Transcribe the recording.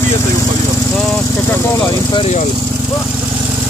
Piję tego paliwa. No, Coca-Cola, Imperial.